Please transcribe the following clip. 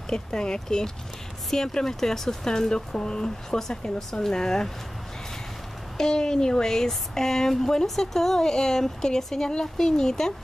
Que están aquí. Siempre me estoy asustando con cosas que no son nada. Anyways, bueno, eso es todo. Quería enseñar las piñitas.